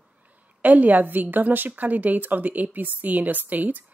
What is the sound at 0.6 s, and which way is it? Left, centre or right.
A woman's voice, right.